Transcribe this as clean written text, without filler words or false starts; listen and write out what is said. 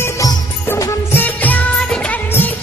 तुम हमसे प्यार करने।